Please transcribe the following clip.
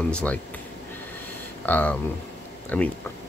Like, I mean,